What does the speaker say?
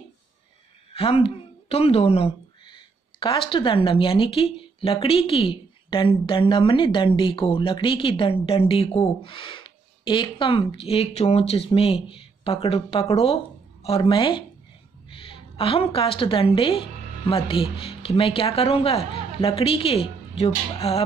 हम तुम दोनों, काष्ठ दंडम यानी कि लकड़ी की दंडम माने डंडी को, लकड़ी की डंडी को एकम एक चोंच में पकड़ो और मैं अहम काष्ठ दंडे मध्य कि मैं क्या करूँगा, लकड़ी के जो।